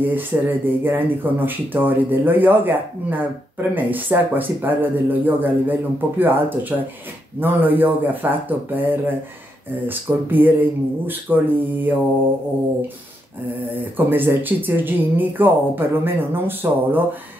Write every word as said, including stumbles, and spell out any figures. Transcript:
Essere dei grandi conoscitori dello yoga. Una premessa: qua si parla dello yoga a livello un po' più alto, cioè non lo yoga fatto per eh, scolpire i muscoli o, o eh, come esercizio ginnico, o perlomeno non solo.